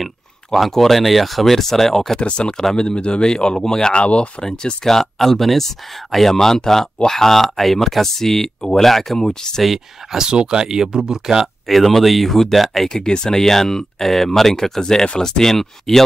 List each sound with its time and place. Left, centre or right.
0.5 s speech: centre
2.1 s speech: left
4.0 s speech: left
4.4 s speech: centre
9.3 s speech: centre
10.1 s speech: centre
11.6 s speech: centre
12.9 s speech: centre